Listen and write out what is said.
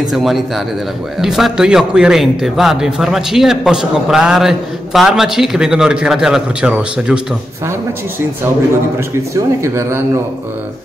Umanitaria della guerra. Di fatto io acquirente vado in farmacia e posso comprare farmaci che vengono ritirati dalla Croce Rossa, giusto? Farmaci senza obbligo di prescrizione che verranno